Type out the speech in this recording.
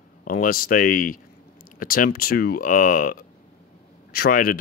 Unless they attempt to try to